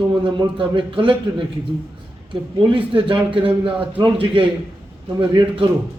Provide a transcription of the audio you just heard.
મને મળતા મેં કલેક્ટરને કીધું કે પોલીસને જાણ કર્યા વિના આ ત્રણ જગ્યાએ તમે રેડ કરો.